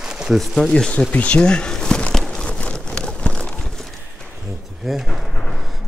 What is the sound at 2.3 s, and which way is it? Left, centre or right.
Crumpling, left.